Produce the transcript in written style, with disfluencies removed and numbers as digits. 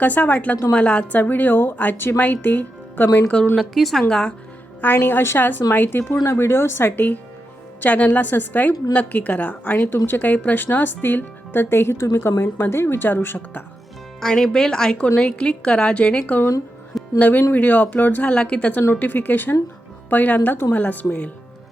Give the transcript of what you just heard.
कसा वाटला तुम्हाला आजचा व्हिडिओ, आजची माहिती कमेंट करून नक्की सांगा आणि अशाच माहितीपूर्ण व्हिडिओसाठी चॅनलला सबस्क्राईब नक्की करा आणि तुमचे काही प्रश्न असतील तर तेही तुम्ही कमेंटमध्ये विचारू शकता आणि बेल आयकॉनही क्लिक करा, जेणेकरून नवीन व्हिडिओ अपलोड झाला की त्याचं नोटिफिकेशन पहिल्यांदा तुम्हालाच मिळेल.